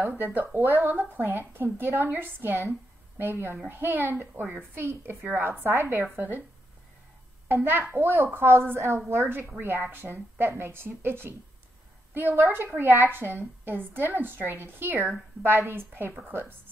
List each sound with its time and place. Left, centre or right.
0.2 s a woman's voice: right
7.4 s a child's voice: right